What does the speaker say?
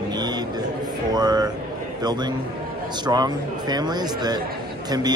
Need for building strong families that can be